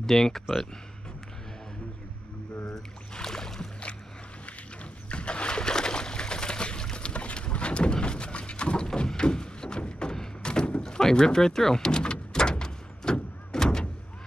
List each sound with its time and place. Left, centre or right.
0.0 s speech: centre
2.7 s boat: centre
5.1 s boat: left
8.8 s a sound: centre